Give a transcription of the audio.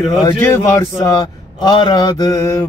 Acı varsa aradım.